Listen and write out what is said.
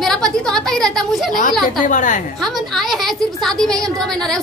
मेरा पति तो आता ही रहता, मुझे नहीं लाता। कितने बार आए हैं? हम आए हैं सिर्फ शादी में ही, हम 2 महीना रहे।